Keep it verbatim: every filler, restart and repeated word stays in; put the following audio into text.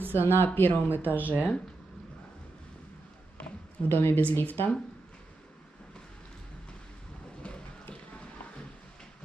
На первом этаже, в доме без лифта.